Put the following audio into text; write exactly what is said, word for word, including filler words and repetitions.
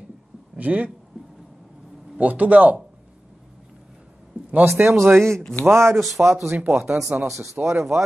De Portugal. Nós temos aí vários fatos importantes na nossa história, vários